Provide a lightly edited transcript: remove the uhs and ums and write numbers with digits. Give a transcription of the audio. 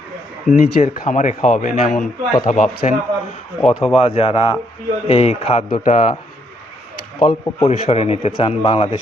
নিজের খামারে খাওয়াবেন এমন কথা ভাবছেন, অথবা যারা এই খাদ্যটা অল্প পরিসরে নিতে চান, বাংলাদেশ।